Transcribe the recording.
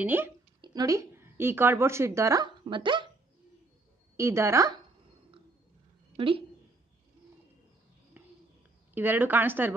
ನೋಡಿ, ಈ cardboard sheet ದಾರ ಮತ್ತು ಈ ದಾರ ನೋಡಿ, ಇವೆರಡು ಕಾಣಿಸ್ತಾ ಇರ್ಬೋದು.